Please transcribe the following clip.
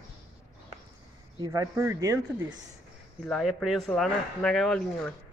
E vai por dentro desse. E lá é preso lá na gaiolinha, né?